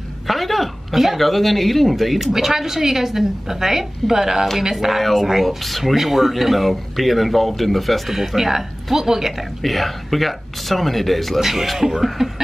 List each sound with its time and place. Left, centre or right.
0.3 s speech: centre
5.9 s speech: centre
8.4 s speech: centre
9.6 s speech: centre
11.4 s speech: centre